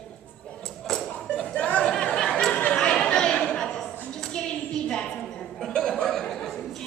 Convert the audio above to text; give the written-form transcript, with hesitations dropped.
I don't know anything about this. I'm just getting feedback from them.